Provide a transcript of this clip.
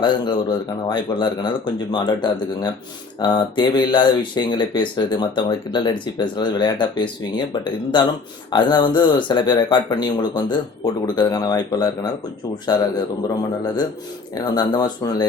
கலகங்கள் வருவதற்கான வாய்ப்புகள்லாம் இருக்கனால கொஞ்சம் அலர்ட்டாக இருந்துக்குங்க. தேவையில்லாத விஷயங்களை பேசுகிறது, மற்றவங்களை கிண்டல் அடித்து பேசுகிறது, விளையாட்டாக பேசுவீங்க. பட் இருந்தாலும் அதனால் வந்து சில பேர் ரெக்கார்ட் பண்ணி உங்களுக்கு வந்து போட்டு கொடுக்கறதுக்கான வாய்ப்பெல்லாம் இருக்கனால கொஞ்சம் உஷாராக இருக்கிறது ரொம்ப ரொம்ப நல்லது. ஏன்னா வந்து அந்த மாதிரி சூழ்நிலை.